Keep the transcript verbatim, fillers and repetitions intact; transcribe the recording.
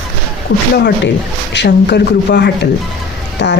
कुठलं हॉटेल? शंकर कृपा हॉटेल. तारा.